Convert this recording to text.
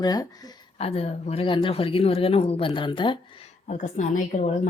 ಅದು ಹೊರಗೆ ಅಂದ್ರೆ ಹೊರಗಿನ ಹೊರಗನ ಹೋಗಿ ಬಂದ್ರಂತ. ಅದಕ್ಕೆ ಸ್ನಾನ ಈ ಕಡೆ ಒಳಗೆ.